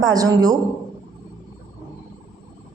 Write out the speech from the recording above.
भाजून घेऊ.